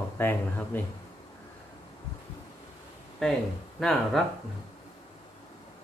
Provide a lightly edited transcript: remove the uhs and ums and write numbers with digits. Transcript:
แป้งนะครับนี่ แป้งน่ารักนะครับ